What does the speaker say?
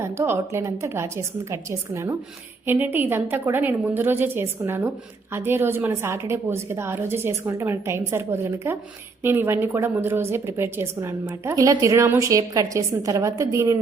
దాంతో అవుట్లైన్ అంతా డ్రా చేసుకుని కట్ చేసుకున్నాను. ఏంటంటే ఇదంతా కూడా నేను ముందు రోజే చేసుకున్నాను. అదే రోజు మన సాటర్డే పూజ కదా, ఆ రోజే చేసుకుంటే మనకి టైం సరిపోదు కనుక నేను ఇవన్నీ కూడా ముందు రోజే ప్రిపేర్ చేసుకున్నాను అనమాట. ఇలా తిరునామం షేప్ కట్ చేసిన తర్వాత దీనిని